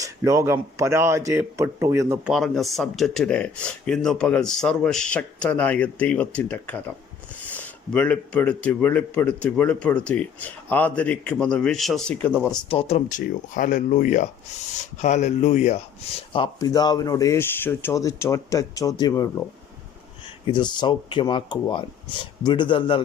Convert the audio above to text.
ലോകം പരാജയപ്പെട്ടു എന്ന് പറഞ്ഞ സബ്ജക്റ്റിനെ ഇന്ന് പകൽ സർവശക്തനായ ദൈവത്തിൻ്റെ കരം വെളിപ്പെടുത്തി വെളിപ്പെടുത്തി വെളിപ്പെടുത്തി ആദരിക്കുമെന്ന് വിശ്വസിക്കുന്നവർ സ്തോത്രം ചെയ്യൂ. Hallelujah, hallelujah. ആ പിതാവിനോട് യേശു ചോദിച്ച ഒറ്റ ചോദ്യമേ ഉള്ളൂ, ഇത് സൗഖ്യമാക്കുവാൻ, വിടുതൽ.